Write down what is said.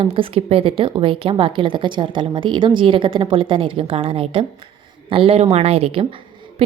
നമുക്ക് സ്കിപ്പ് ചെയ്തിട്ട് ഉപയോഗിക്കാം, ബാക്കിയുള്ളതൊക്കെ ചേർത്താലും മതി. ഇതും ജീരകത്തിനെ പോലെ തന്നെ ആയിരിക്കും കാണാനായിട്ട്, നല്ലൊരു മണമായിരിക്കും.